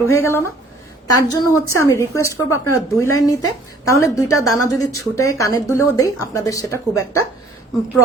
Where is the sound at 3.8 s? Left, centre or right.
Centre.